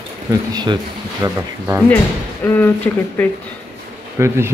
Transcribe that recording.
5 i 6 ti trebaš u banku. Ne, čekaj, 5. 5 i